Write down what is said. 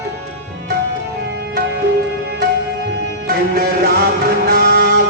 जिन राम नाम।